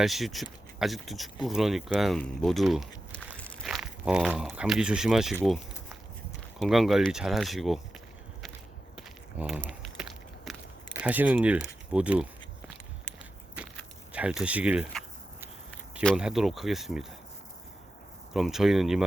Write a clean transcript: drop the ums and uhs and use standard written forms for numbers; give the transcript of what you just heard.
날씨 아직도 춥고 그러니까 모두 감기 조심하시고 건강관리 잘 하시고 하시는 일 모두 잘 되시길 기원하도록 하겠습니다. 그럼 저희는 이만.